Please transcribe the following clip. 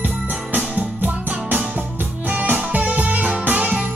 (no speech)